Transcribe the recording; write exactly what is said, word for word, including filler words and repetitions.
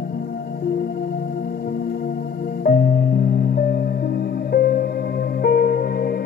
(no speech)